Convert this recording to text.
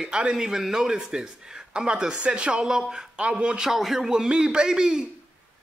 I didn't even notice this. I'm about to set y'all up. I want y'all here with me, baby.